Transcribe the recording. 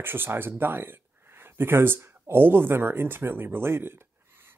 Exercise and diet, because all of them are intimately related.